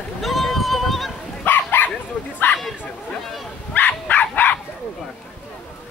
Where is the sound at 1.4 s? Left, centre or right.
Left.